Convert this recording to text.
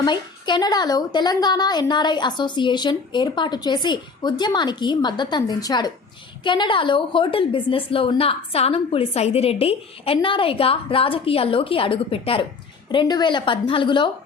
కెనడాలో Telangana NRI association ఏర్పాటు చేసి ఉద్యమానికి మద్దతందించాడు. కెనడాలో హోటల్ బిజినెస్లో ఉన్న శానంపూడి సైదిరెడ్డి ఎన్ఆర్ఐగా రాజకీయాల్లోకి అడుగుపెట్టారు. 2014లో